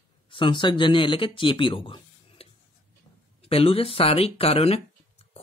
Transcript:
સંસર્ગજન્ય એટલે કે ચેપી રોગો. પહેલું છે શારીરિક કાર્યોને.